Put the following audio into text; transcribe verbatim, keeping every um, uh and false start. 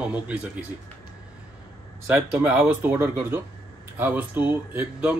મોકલી શકીએ છીએ. સાહેબ, તમે આ વસ્તુ ઓર્ડર કરજો. આ વસ્તુ એકદમ.